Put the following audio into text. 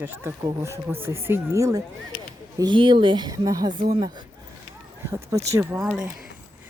Ж такого, щоб оце сиділи, їли на газонах, відпочивали.